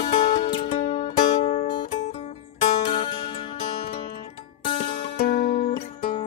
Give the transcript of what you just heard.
(no speech)